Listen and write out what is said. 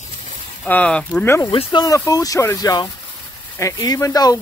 Remember, we're still in a food shortage, y'all. And even though